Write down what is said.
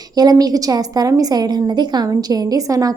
ఇలా మీకు చేస్తారా మీ సైడ్ అన్నది కామెంట్ చేయండి. సో నాకు.